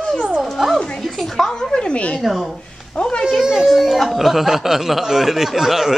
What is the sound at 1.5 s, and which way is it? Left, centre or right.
Speech, left.